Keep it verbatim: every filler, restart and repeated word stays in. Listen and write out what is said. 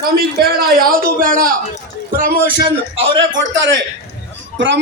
ನಮಗ್ ಬೇಡ, ಯಾವುದು ಬೇಡ. ಪ್ರಮೋಷನ್ ಅವರೇ ಕೊಡ್ತಾರೆ.